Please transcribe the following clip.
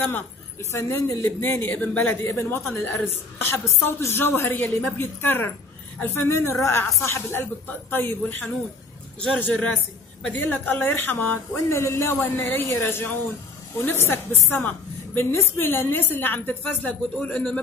الفنان اللبناني ابن بلدي ابن وطن الأرز، صاحب الصوت الجوهري اللي ما بيتكرر، الفنان الرائع صاحب القلب الطيب والحنون جورج الراسي. بدي أقول لك الله يرحمك وإنا لله وإنا إليه راجعون، ونفسك بالسما. بالنسبة للناس اللي عم تتفزلك وتقول انه ما.